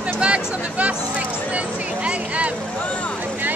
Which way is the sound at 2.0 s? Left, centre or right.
Right.